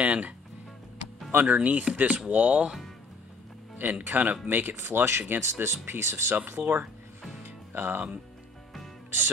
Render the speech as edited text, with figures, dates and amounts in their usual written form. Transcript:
And underneath this wall and kind of make it flush against this piece of subfloor.